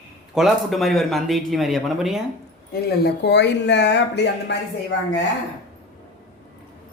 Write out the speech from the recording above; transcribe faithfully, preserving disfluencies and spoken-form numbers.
கொலா புட்டு மாதிரி வருமே, அந்த இட்லி மாதிரியா பண்ண போறீங்க? இல்லை இல்லை, கோயிலில் அப்படி அந்த மாதிரி செய்வாங்க.